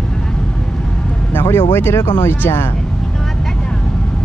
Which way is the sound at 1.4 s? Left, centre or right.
Left.